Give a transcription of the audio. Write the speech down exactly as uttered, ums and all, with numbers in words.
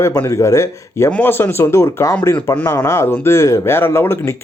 பண்ணியிருக்காரு. எமோஷன்ஸ் வந்து ஒரு காமெடின்னு பண்ணாங்கன்னா அது வந்து வேற லெவலுக்கு நிற்கும்.